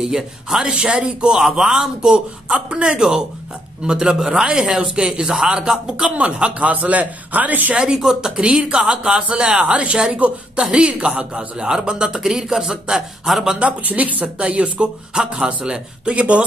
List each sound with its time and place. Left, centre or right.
0.0 s a man's voice: centre
1.5 s a man's voice: centre
2.0 s a man's voice: right
6.0 s speech: right
7.7 s a man's voice: right
8.4 s a man's voice: right
13.6 s speech: right